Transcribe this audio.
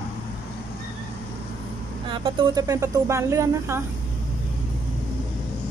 ประตูจะเป็นประตูบานเลื่อนนะคะ